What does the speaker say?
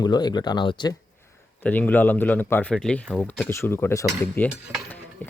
এগুলো টানা হচ্ছে। তো রিংগুলো আলহামদুলিল্লাহ অনেক পারফেক্টলি হুক থেকে শুরু করে সব দিক দিয়ে।